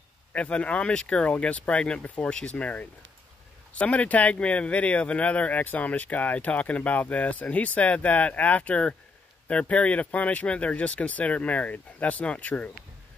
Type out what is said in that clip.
If an Amish girl gets pregnant before she's married. Somebody tagged me in a video of another ex-Amish guy talking about this, and he said that after their period of punishment, they're just considered married. That's not true.